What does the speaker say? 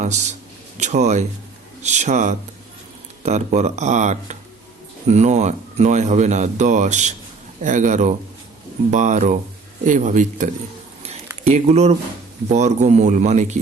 5, 6, 7, তারপর 8, 9, 9 হবে না, 10, 11, 12, এইভাবে ইত্যাদি। এগুলোর বর্গমূল মানে কি?